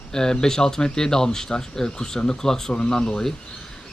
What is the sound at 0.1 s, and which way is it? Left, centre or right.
Speech, centre.